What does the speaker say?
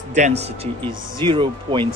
Density is 0.